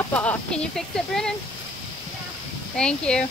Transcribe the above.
Off. Can you fix it, Brennan? Yeah. Thank you.